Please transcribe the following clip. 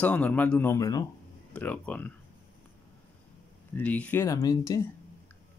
Normal de un hombre, ¿no? Pero con ligeramente.